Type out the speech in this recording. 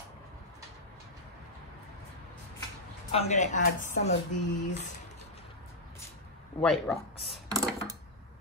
I'm gonna add some of these white rocks.